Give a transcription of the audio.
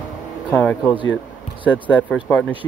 Conrad Koziet sets that first partner. She